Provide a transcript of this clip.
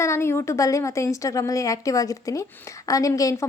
ನಾನು ಯೂಟ್ಯೂಬಲ್ಲಿ ಮತ್ತು ಇನ್ಸ್ಟಾಗ್ರಾಮಲ್ಲಿ ಆ್ಯಕ್ಟಿವ್ ಆಗಿರ್ತೀನಿ. ನಿಮಗೆ.